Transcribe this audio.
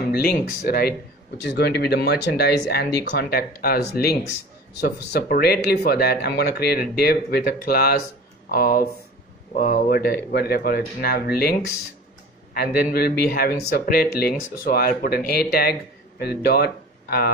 Links, right, which is going to be the merchandise and the contact us links. So separately for that, I'm going to create a div with a class of what did I call it, navLinks, and then we'll be having separate links. So I'll put an a tag with a dot.